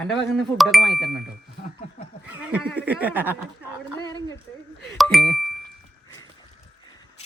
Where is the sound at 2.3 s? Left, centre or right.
Centre.